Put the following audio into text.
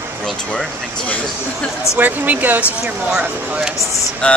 World Tour, I think is what it is. Where can we go to hear more of the Colorists?